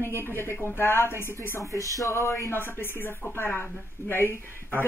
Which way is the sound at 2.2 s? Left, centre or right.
Left.